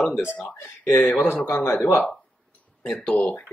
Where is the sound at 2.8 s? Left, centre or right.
Centre.